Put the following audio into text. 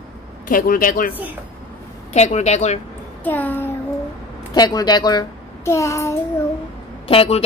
개굴 개굴 개굴 개굴 개굴 개굴 개굴.